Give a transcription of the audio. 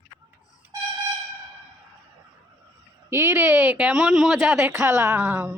ইরে কেমন মজা দেখালাম।